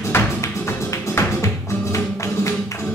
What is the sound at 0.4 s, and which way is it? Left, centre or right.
Music, left.